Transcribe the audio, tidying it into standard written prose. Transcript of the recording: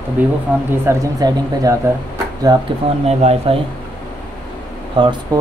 तो Vivo phone की searching setting पे जाकर जो आपके फ़ोन में वाईफाई हॉटस्पॉट।